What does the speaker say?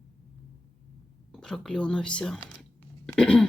Прокльонувся.